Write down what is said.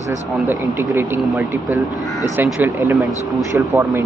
On the integrating multiple essential elements crucial for